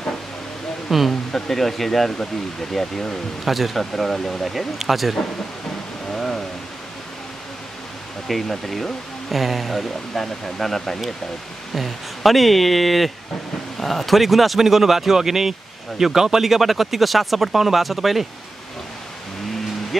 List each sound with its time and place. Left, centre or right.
0.8 s speech: centre
3.4 s speech: centre
6.1 s a sound: centre
8.3 s speech: centre